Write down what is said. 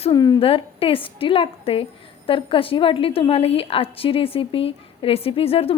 सुंदर टेस्टी लागते. तर कशी वाटली तुम्हाला ही आजची रेसिपी? रेसिपी जर